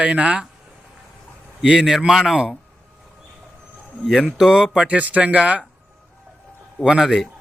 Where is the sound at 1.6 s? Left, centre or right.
Centre.